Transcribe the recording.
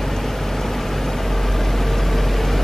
(no speech)